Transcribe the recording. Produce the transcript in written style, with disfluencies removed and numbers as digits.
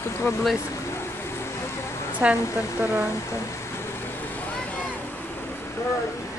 Тут близько. Центр Торонто.